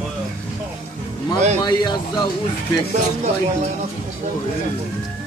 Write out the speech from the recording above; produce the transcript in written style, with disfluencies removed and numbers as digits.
Мама, я за узбека пойду.